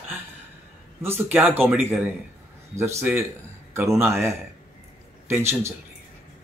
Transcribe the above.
दोस्तों क्या कॉमेडी करें, जब से कोरोना आया है टेंशन चल रही है।